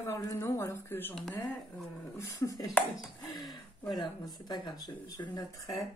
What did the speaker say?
Avoir le nom alors que j'en ai. Voilà, bon, c'est pas grave, je le noterai.